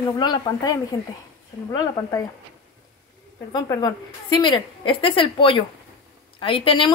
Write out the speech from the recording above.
Nubló la pantalla, mi gente. Se nubló la pantalla. Perdón, perdón. Sí, miren, este es el pollo. Ahí tenemos.